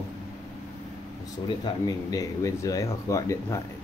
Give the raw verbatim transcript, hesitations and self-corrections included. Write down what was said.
Số điện thoại mình để bên dưới hoặc gọi điện thoại.